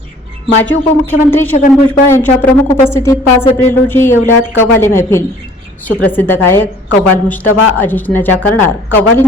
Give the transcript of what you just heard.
माजी उपमुख्यमंत्री छगन भुजबळ यांच्या प्रमुख उपस्थितीत 5 एप्रिल रोजी येवल्यात कव्वाली महफिल. सुप्रसिद्ध गायक कव्वाल मुज्तबा अजीज नजा करणार कव्वाली.